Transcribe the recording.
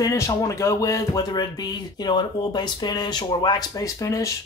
Finish I want to go with, whether it be, you know, an oil-based finish or a wax-based finish.